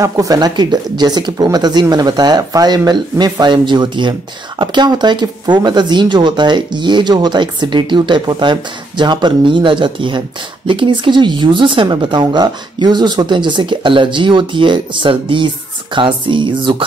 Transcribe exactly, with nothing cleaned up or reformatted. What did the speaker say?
आपको फेनाकिड जैसे कि प्रोमेथाजीन मैंने बताया five M L में five M G होती है। अब क्या होता है कि प्रोमेथाजीन जो होता है ये जो होता है एक सिडेटिव टाइप होता है जहां पर नींद आ जाती है। लेकिन इसके जो यूजेस है मैं बताऊंगा, यूजेस होते हैं जैसे कि एलर्जी होती है, सर्दी, खांसी, जुकाम।